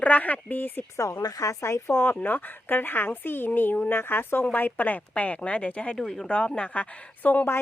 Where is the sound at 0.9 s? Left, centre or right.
Left.